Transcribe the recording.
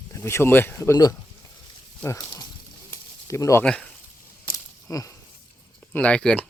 ท่านผู้ชมเลยเบิ่งดู เก็บมันออกนะ มันหลายเกิน